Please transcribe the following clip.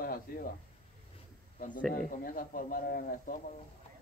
Es así, va. Cuando uno comienza a formar en el estómago.